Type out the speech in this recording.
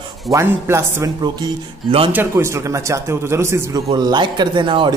OnePlus 7 Pro की launcher को install करना चाहते हो तो जरूर से इस वीडियो को लाइक कर देना और।